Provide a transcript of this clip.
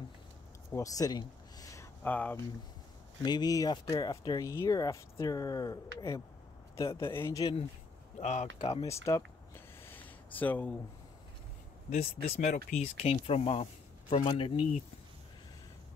Well, sitting. Maybe after a year after the engine got messed up. So this metal piece came from underneath.